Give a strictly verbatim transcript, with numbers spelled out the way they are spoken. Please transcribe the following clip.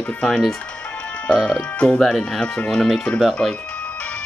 I could find is uh, Golbat and Absol, and it makes it about like.